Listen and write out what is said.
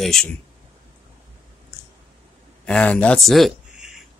And that's it.